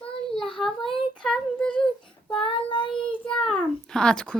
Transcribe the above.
Böyle havaya kandırıp bağlayacağım. Ha, at.